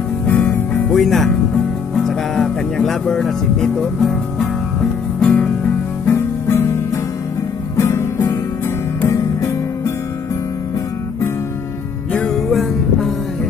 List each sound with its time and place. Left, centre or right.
0.3 s music: left
0.8 s speech: centre
5.2 s music: centre
6.0 s music: left
12.3 s music: centre